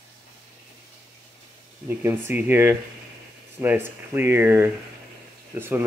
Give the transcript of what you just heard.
You can see here, it's nice clear. This one